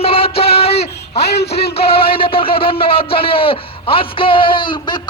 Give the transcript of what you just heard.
ধন্যবাদ জানাই, আইন শৃঙ্খলা বাহিনীদেরকে ধন্যবাদ জানিয়ে আজকে এই।